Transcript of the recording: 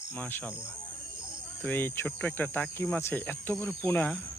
মাশাআল্লাহ। তো এই ছোট্ট একটা টাকি মাছে এত বড় পোনা।